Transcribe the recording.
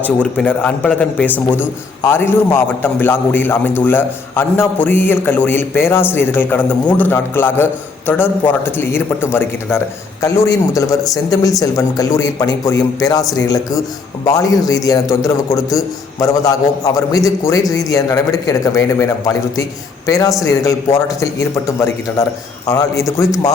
உறுப்பினர் அன்பழகன் பேசும்போது, அரியலூர் மாவட்டம் விளாங்குடியில் அமைந்துள்ள அண்ணா பொறியியல் கல்லூரியில் பேராசிரியர்கள் கடந்த 3 நாட்களாக தொடர் போராட்டத்தில் ஈடுபட்டு வருகின்றனர். கல்லூரியின் முதல்வர் செந்தமிழ் செல்வன் கல்லூரியில் பணிபுரியும் பேராசிரியர்களுக்கு பாலியல் ரீதியான தொந்தரவு கொடுத்து வருவதாகவும் அவர் மீது குறை ரீதியான நடவடிக்கை எடுக்க வேண்டும் என வலியுறுத்தி பேராசிரியர்கள் போராட்டத்தில் ஈடுபட்டு வருகின்றனர். ஆனால் இது குறித்து